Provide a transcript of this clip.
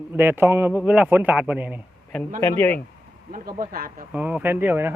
แดดส่องเวลาฝนสาดป่ะเนี่ยนี่แผ่นเดียวเอง มันก็บ่สาดครับ อ๋อแผ่นเดียวเลยนะ